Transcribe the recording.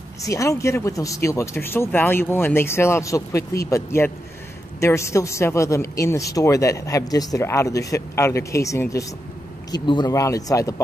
See, I don't get it with those steelbooks. They're so valuable and they sell out so quickly, but yet there are still several of them in the store that have discs that are out of their casing and just keep moving around inside the box.